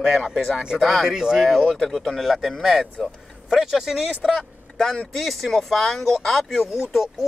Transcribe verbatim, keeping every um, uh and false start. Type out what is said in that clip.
Beh, ma pesa anche tanto, eh, oltre due tonnellate e mezzo. Freccia a sinistra, tantissimo fango, ha piovuto.